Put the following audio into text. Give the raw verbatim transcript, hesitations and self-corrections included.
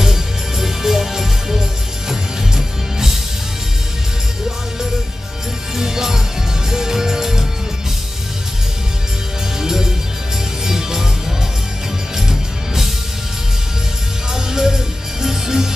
Before I close, I let it into my head, let it into my heart. I let it into.